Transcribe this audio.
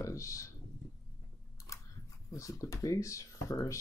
Is it the base first?